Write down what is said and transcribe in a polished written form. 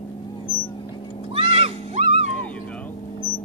There you go.